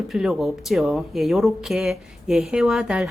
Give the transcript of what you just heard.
필요가 없죠. 예, 요렇게 예, 해와 달.